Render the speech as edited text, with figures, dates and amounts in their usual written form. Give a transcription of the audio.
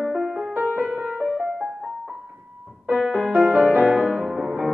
(no speech)